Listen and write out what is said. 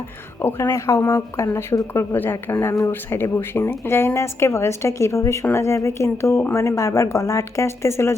ওখানে হাউমাউ কান্না শুরু করবো, যার কারণে আমি ওর সাইডে বসি নাই। জানি না আজকে ভয়েসটা কীভাবে শোনা যাবে, কিন্তু মানে বারবার গলা আটকে আসতেছিল।